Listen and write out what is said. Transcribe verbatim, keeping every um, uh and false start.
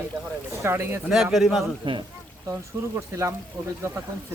Starting এ মানে এক গাড়ি মাছ আছে। তখন শুরু করছিলাম, অভিজ্ঞতা কম ছিল।